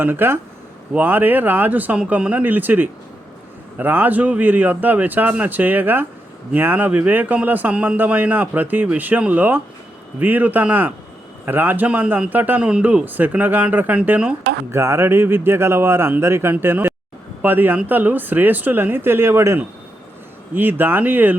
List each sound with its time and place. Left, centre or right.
0.0 s a man's voice: right
14.7 s a man's voice: right